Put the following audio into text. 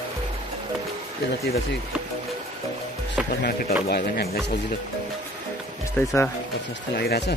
यतातिर चाहिँ सुपर मार्केटहरू भयो भने हामीलाई सजिलो यस्तै छ। पर्छ जस्तो लागिरहेछ।